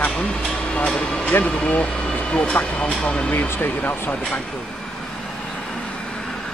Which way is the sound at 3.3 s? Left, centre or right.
Left.